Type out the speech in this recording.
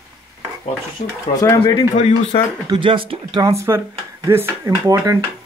So I am waiting for you, sir, to just transfer this important.